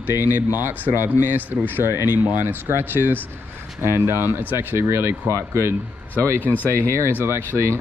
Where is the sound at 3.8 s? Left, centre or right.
Right.